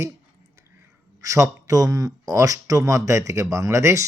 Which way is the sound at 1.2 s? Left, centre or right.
Right.